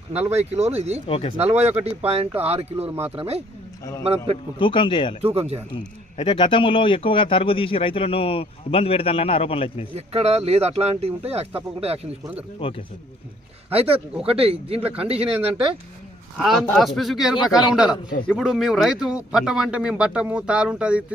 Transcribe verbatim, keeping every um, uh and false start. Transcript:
నలభై కిలోలు ఇది. Okay sir. నలభై ఒకటి పాయింట్ ఆరు కిలోలు మాత్రమే మనం పెట్టుకుంటాం. తూకం చేయాలి. తూకం చేయాలి. ఉమ్. అయితే గతంలో ఎక్కువగా తరుగు తీసి రైతులను ఇబ్బంది పెడతానని ఆరోపణలు వచ్చినాయి. ఎక్కడ లేదు, అట్లాంటివి ఉంటే తప్పకుండా యాక్షన్ తీసుకోవడం జరుగుతుంది. Okay sir. అయితే ఒకటి దీంట్లో కండిషన్ ఏంటంటే ఆ స్పెసిఫికేషన్ ప్రకారం ఉండాలి. ఇప్పుడు మేము రైతు పట్టమంటే మేము పట్టము, తాళుంటుంది.